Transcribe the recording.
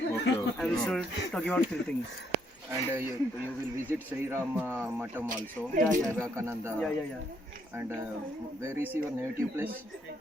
I will start talking about three things. And you will visit Sri Rama Matam also, Vivekananda. Yeah. And where is your native place?